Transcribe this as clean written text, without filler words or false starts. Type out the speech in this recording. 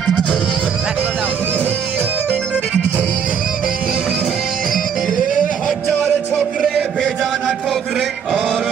हजार छोकरे भेजा ना ठोकरे और।